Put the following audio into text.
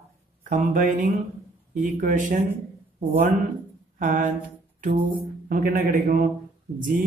Combining equation 1 and 2 நமக்கு என்ன கிடைக்கும்? G.